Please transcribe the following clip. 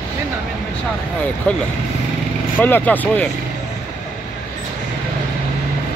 من شارع. اي كله تصوير.